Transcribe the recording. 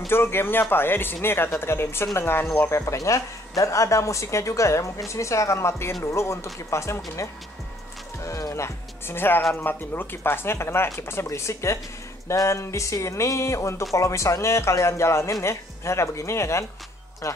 Muncul gamenya Pak ya di sini Red Dead Redemption dengan wallpapernya dan ada musiknya juga ya. Mungkin sini saya akan matiin dulu untuk kipasnya mungkin ya. Nah, di sini saya akan matiin dulu kipasnya karena kipasnya berisik ya. Dan di sini untuk kalau misalnya kalian jalanin ya, misalnya kayak begini ya kan. Nah,